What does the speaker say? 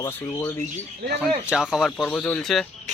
আবার শুরু করে দিয়েছি, এখন চা খাওয়ার পর্ব চলছে।